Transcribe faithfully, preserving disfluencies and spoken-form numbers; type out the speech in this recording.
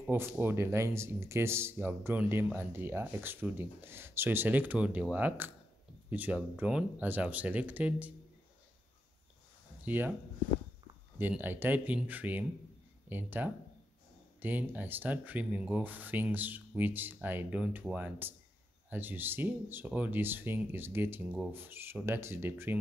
Off all the lines in case you have drawn them and they are extruding. So you select all the work which you have drawn, as I've selected here. Then I type in trim, enter. Then I start trimming off things which I don't want, as you see. So all this thing is getting off. So that is the trim.